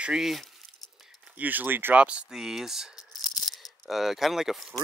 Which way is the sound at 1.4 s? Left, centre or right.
Right.